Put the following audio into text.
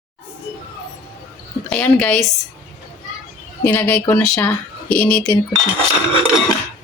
At ayan guys, nilagay ko na siya. Iinitin ko siya.